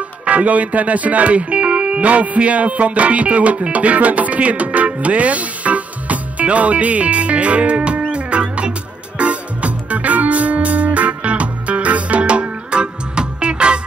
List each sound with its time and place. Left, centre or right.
0.2 s speech: right
8.1 s music: right